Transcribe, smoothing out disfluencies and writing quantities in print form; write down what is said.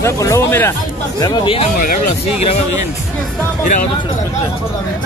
Con lobo, mira. Graba bien, amor, agárralo así, graba bien. Mira, otro xoloitzcuintle.